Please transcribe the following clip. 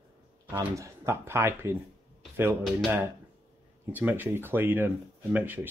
and that piping filter in there. You need to make sure you clean them and make sure it's